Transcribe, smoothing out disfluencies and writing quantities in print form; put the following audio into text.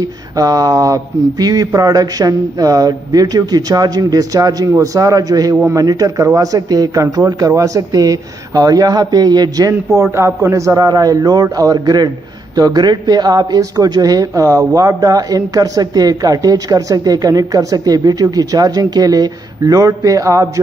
PV production, battery की charging, discharging, वो सारा जो है वो मॉनिटर करवा सकते हैं, कंट्रोल करवा सकते हैं। और यहाँ पे ये जेन पोर्ट आपको नज़र आ रहा है, लोड और ग्रिड। तो ग्रिड पे आप इसको जो है वापडा इन कर सकते हैं, अटैच कर सकते हैं, कनेक्ट कर सकते हैं बैटरी की चार्जिंग के लिए। लोड पे आप जो